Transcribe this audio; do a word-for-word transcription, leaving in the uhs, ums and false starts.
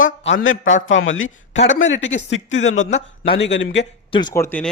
Online platform ಅಲ್ಲಿ ಕಡಿಮೆ ರೇಟಿಗೆ ಸಿಗ್ತಿದೆ ಅನ್ನೋದನ್ನ ನಾನೀಗ ನಿಮಗೆ ತಿಳಿಸ್ಕೊಡ್ತೀನಿ.